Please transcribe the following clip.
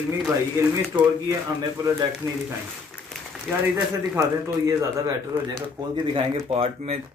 इल्मी भाई, इल्मी स्टोर की हमें प्रोडक्ट नहीं दिखाएं यार, इधर से दिखा दें तो ये ज़्यादा बेटर हो जाएगा। खोल के दिखाएंगे पार्ट में।